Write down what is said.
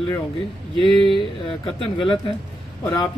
रहे होंगे, ये कतन गलत है। और आप।